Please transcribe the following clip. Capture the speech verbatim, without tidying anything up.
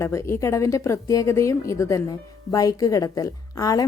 ഈ കടവിന്റെ പ്രത്യേകതയും ഇത് തന്നെ, ബൈക്ക് കടത്തൽ. ആളെ.